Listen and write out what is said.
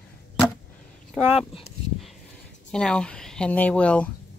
Drop, you know, and they will.